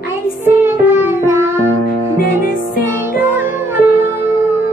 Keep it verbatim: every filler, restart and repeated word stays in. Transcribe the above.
I sing along, then I sing along.